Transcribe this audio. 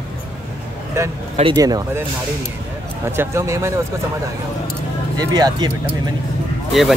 Done. खड़ी दिए ना। बदन नाड़ी नहीं है। अच्छा। जो मेमन है उसको समझ आ गया होगा। ये भी आती है बेटा मेमनी। ये।